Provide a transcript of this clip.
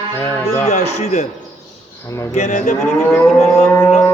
Bu He, daha yaşlıdır. Anladım. Genelde bunu kimse kurbanlığa.